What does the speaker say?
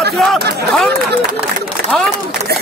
हम।